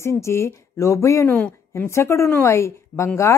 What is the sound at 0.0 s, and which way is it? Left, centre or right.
A woman's voice, left.